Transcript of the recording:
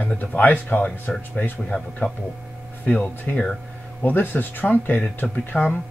And the device calling search space, we have a couple fields here. Well, this is truncated to become